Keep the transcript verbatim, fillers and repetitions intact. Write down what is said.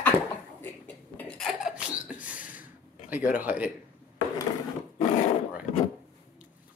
I gotta hide it. All right.